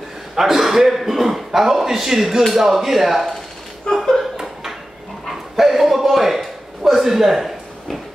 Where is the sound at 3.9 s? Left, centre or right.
Left.